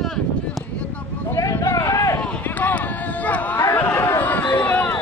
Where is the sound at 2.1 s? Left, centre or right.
Centre.